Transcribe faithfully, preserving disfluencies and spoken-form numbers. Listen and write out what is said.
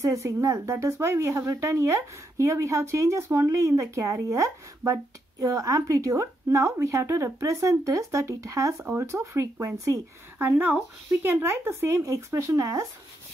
A signal. That is why we have written here. Here we have changes only in the carrier, but uh, amplitude. Now we have to represent this that it has also frequency. And now we can write the same expression as.